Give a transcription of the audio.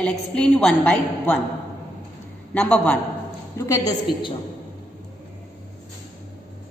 I'll explain you one by one. Number 1, look at this picture.